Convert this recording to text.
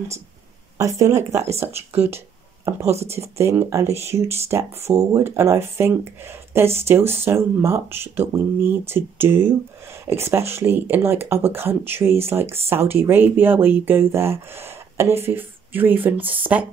I feel like that is such a good and positive thing and a huge step forward. And I think there's still so much that we need to do, especially in like other countries like Saudi Arabia, where you go there and if you're even suspected.